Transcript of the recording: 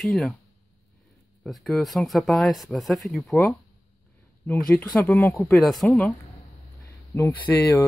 Fil, parce que sans que ça paraisse, bah, ça fait du poids. Donc j'ai tout simplement coupé la sonde, hein. Donc c'est